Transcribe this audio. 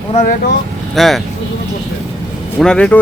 ওনার রেটও হ্যাঁ, ওনার রেটও।